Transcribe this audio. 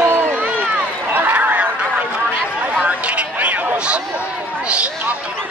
Ball carrier number 34, Kenny Williams, stopped on the